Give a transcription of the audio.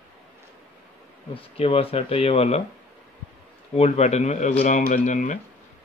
उसके बाद सेट है ये वाला ओल्ड पैटर्न में, रघुराम रंजन में।